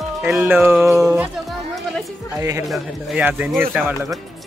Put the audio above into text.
Hello, hi, hello, hello. এয়া jenny আছে আমাৰ লগত।